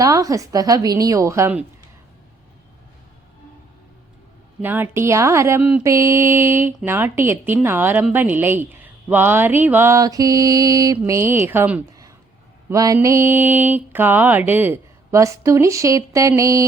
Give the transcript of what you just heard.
ஹஸ்தக விநியோகம். நாட்டியாரம்பே நாட்டியத்தின் ஆரம்ப நிலை. வாரிவாகே மேகம். வனே காடு. வஸ்து நிஷேத்தனே.